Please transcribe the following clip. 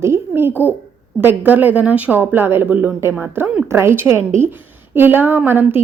మీకు దగ్గరలో ఏదైనా షాప్లో అవైలబుల్ ఉంటే మాత్రం ట్రై చేయండి. ఇలా మనం.